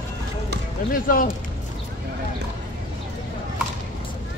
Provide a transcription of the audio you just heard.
Permiso.